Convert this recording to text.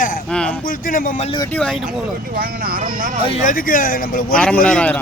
அம்புழுத்து நம்ம மல்லு கட்டி வாங்கிட்டு போகணும். வாங்கினா அரை மணி நேரம். அது எதுக்கு நம்மள அரை மணி நேரம் ஆயிரும்.